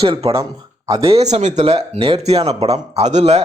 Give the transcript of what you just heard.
படம், அதே சமயத்தில் நேர்த்தியான படம். அதில்